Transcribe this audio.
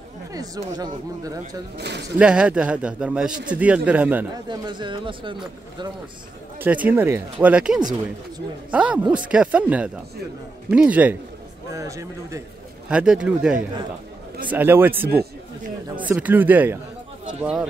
الزوج نقول من درهم حتى. لا هذا هضر ما شفت ديال درهم أنا. هذا مازال نص درهم ونص. 30 ريال ولكن زوين. زوين. موس كفن هذا. منين جاي؟ جاي من الودايه. هذا الودايه هذا على واد سبو. سبت الودايه. تبارك.